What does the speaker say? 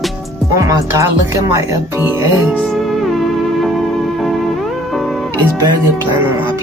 Oh my god, look at my FPS. It's better than playing on my